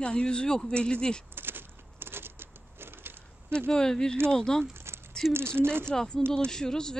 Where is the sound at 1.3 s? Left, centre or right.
Right.